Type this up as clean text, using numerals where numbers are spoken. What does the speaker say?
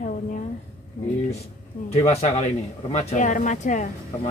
Daunnya. Ini dewasa kali ini, remaja. Ya, remaja.